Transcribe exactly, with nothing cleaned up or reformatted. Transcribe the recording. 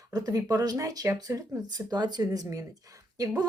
Ротовій порожнечі абсолютно ситуацію не змінить. Якби